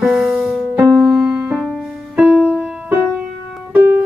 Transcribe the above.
(no speech)